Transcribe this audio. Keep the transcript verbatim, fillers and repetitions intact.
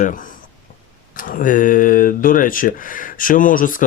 Е, До речі, що можу сказати?